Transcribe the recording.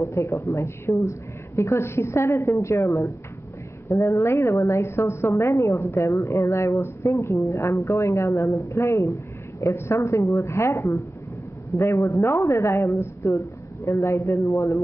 Take off my shoes, because she said it in German. And then later, when I saw so many of them, and I was thinking, I'm going on a plane, if something would happen, they would know that I understood, and I didn't want to.